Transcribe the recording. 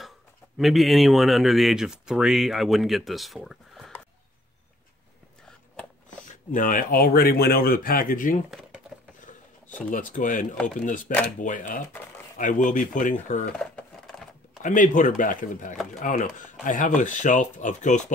Maybe anyone under the age of 3, I wouldn't get this for. Now, I already went over the packaging, so let's go ahead and open this bad boy up. I will be putting her, I may put her back in the package. I don't know. I have a shelf of Ghostbusters.